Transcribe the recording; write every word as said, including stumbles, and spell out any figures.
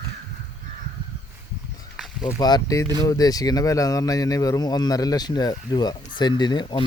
അപ്പോൾ പാർട്ടി ഇതിന് ഉദ്ദേശിക്കുന്ന വില എന്ന് പറഞ്ഞു കഴിഞ്ഞാൽ വെറും ഒന്നര ലക്ഷം രൂപ സെൻറ്റിന്.